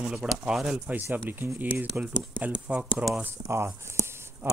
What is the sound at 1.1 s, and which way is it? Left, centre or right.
Speech, right.